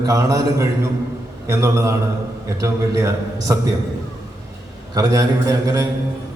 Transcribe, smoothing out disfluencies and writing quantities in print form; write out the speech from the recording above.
കാണാനും കഴിഞ്ഞു എന്നുള്ളതാണ് ഏറ്റവും വലിയ സത്യം. കാരണം ഞാനിവിടെ അങ്ങനെ.